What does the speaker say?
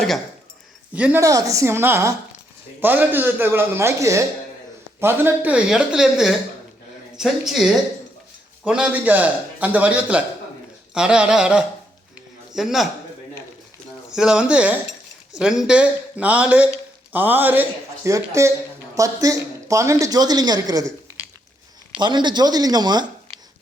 இருக்கேன். என்னடா அதிசயம்னா, 18 இந்த இவ்வளோ அந்த மலைக்கு 18 இடத்துலேருந்து செஞ்சு கொண்டாந்து இங்கே அந்த வடிவத்தில். அடா அடா அடா, என்ன இதில் வந்து 2 4 6 8 10 12 ஜோதிலிங்கம் இருக்கிறது. 12 ஜோதிலிங்கமும்.